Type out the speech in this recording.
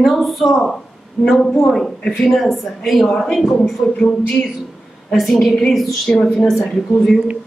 Não só não põe a finança em ordem, como foi prometido assim que a crise do sistema financeiro eclodiu,